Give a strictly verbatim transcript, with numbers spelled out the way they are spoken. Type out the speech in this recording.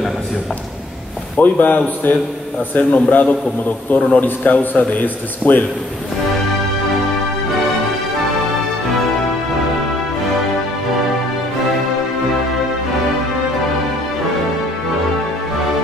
La Nación. Hoy va usted a ser nombrado como doctor honoris causa de esta escuela.